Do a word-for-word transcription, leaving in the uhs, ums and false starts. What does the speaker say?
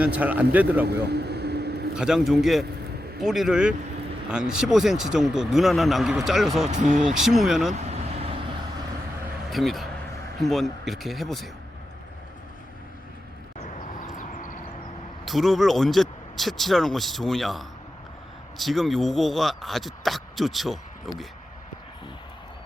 잘 안 되더라고요. 가장 좋은 게 뿌리를 한 십오 센티미터 정도 눈 하나 남기고 잘라서 쭉 심으면은 됩니다. 한번 이렇게 해보세요. 두릅을 언제 채취하는 것이 좋으냐? 지금 요거가 아주 딱 좋죠. 요게.